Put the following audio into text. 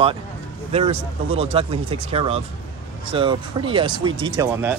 There's the little duckling he takes care of. So pretty sweet detail on that.